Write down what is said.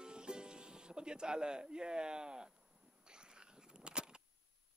Und jetzt alle, yeah!